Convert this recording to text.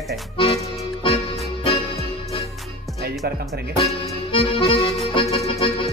है। ऐसे काम करेंगे।